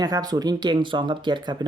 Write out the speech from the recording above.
นะครับ สูตรเก่งๆ 2 กับ 7 ครับพี่